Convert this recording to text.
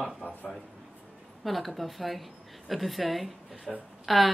Buffet. I like a buffet. A buffet. Buffet.